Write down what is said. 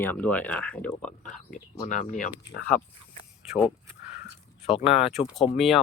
ยมด้วยนะให้ดูก่อนนะครับนี่หม้อน้ำเนียมนะครับ โช้คหน้าชุบโครเมียม